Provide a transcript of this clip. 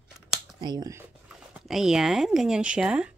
Ayun. Ayan, ganyan siya.